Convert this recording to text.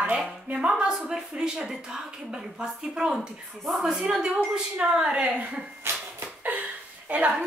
Mia mamma super felice ha detto: ah, che bello, pasti pronti, oh, così non devo cucinare. È la prima.